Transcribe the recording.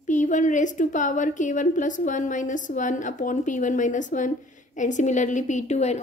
P1 raised to power k1 plus 1 minus 1 upon P1 minus 1, and similarly P2 and